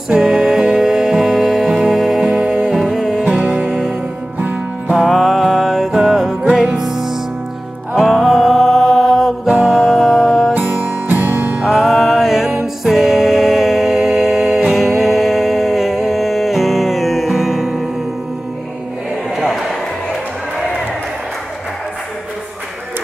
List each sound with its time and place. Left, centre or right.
0.2 s music: centre
3.3 s music: right
4.4 s music: right
4.9 s music: centre
9.5 s music: centre
10.5 s music: right
11.6 s music: centre
11.9 s music: centre
19.3 s a sound: centre